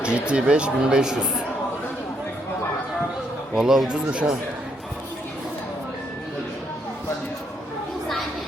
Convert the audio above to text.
GT5 1500. Vallahi ucuzmuş ha.